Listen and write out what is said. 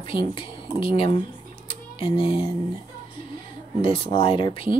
Pink gingham, and then this lighter pink.